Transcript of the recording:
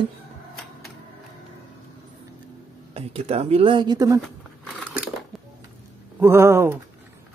Ayo kita ambil lagi teman. Wow.